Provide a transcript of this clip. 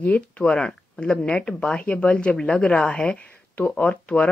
ये त्वरण मतलब नेट बाह्य बल जब लग रहा है तो और त्वरण।